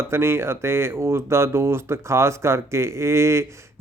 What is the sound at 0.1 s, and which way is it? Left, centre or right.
Speech, right.